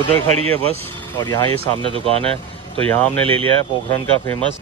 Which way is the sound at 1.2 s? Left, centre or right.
Centre.